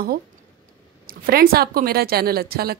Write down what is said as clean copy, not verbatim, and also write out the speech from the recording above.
हो। फ्रेंड्स, आपको मेरा चैनल अच्छा लगता